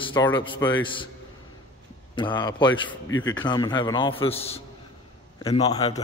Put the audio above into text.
Startup space, a place you could come and have an office and not have to